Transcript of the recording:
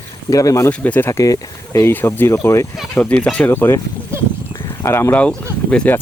গ্রামে মানুষ বেঁচে থাকে এই সবজির ওপরে, সবজি চাষের ওপরে, আর আমরাও বেঁচে আছি।